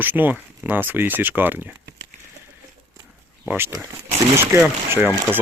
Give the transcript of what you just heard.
Вручну на своїй січкарні. Бачите, ці мішки, що я вам казав.